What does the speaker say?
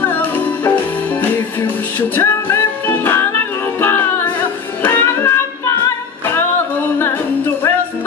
If you should tell me for my goodbye, then I find the rest.